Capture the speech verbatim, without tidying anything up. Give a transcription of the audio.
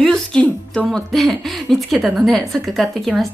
ユースキンと思って見つけたので即買ってきました。